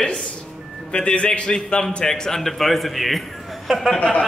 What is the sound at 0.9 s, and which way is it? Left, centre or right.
A man's voice, left.